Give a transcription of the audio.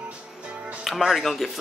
I'm already gonna get